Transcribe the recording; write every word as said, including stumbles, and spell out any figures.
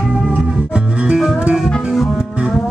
(no speech)